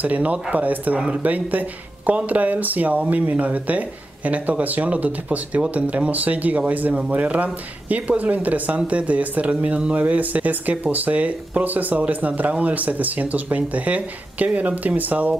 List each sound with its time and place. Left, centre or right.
0.0 s speech: right